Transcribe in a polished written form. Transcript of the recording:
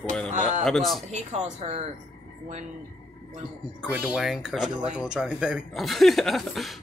Gwen. I've been. Well, he calls her Gwen. Gwen Wang, because she looked like a little Chinese baby. Yeah.